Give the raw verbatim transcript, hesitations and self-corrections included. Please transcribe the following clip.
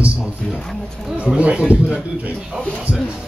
Song for y'all. For, for people that do drink.